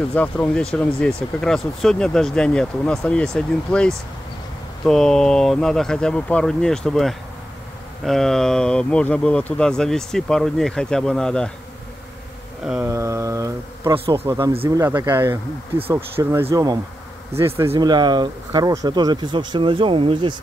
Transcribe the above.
Завтра он вечером здесь. А как раз вот сегодня дождя нет. У нас там есть один place, то надо хотя бы пару дней, чтобы можно было туда завести. Пару дней хотя бы надо. Просохла там земля такая, песок с черноземом. Здесь-то земля хорошая, тоже песок с черноземом, но здесь.